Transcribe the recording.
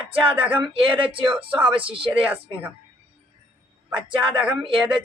പശ്ചാദഹം ഏതച്യോ സ്വ അവശിഷ്യതേ അസ്മ്യഹം. പശ്ചാദഹം.